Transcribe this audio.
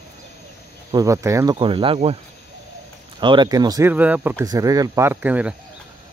Pues batallando con el agua. Ahora que nos sirve, ¿verdad? Porque se riega el parque, mira.